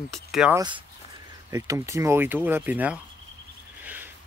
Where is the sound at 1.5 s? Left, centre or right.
Centre.